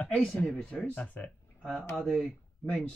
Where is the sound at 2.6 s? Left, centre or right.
Centre.